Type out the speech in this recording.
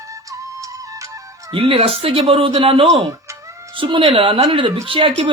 ಇಲ್ಲಿ ರಸ್ತೆಗೆ ಬರುವುದು ನಾನು ಸುಮ್ಮನೆ ಇಲ್ಲ. ನಾನು ಹೇಳಿದೆ, ಭಿಕ್ಷೆ ಹಾಕಿ.